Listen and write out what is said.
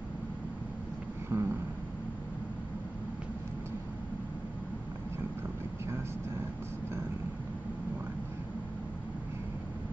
I can probably guess that, then what?